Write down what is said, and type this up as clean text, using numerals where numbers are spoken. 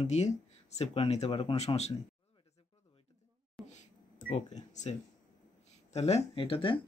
দিয়ে সেভ করে নিতে পারো, কোনো সমস্যা নেই। ওকে, সেভ। তাহলে এটাতে।